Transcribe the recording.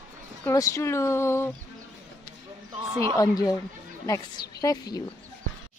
Close dulu. See on your next review.